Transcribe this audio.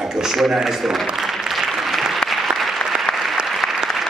Que os suena en este momento.